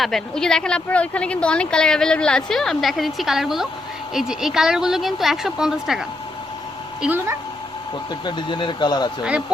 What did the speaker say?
পাবেন। ওই যে দেখেন আপনারা, ওইখানে কিন্তু অনেক কালার অ্যাভেলেবল আছে। আমি দেখা দিচ্ছি কালারগুলো। এই যে এই কালারগুলো কিন্তু 150 টাকা। এগুলো না প্রত্যেকটা ডিজাইনের কালার আছে। আরে।